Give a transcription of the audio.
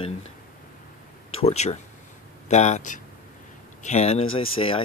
Torture. That can, as I say, I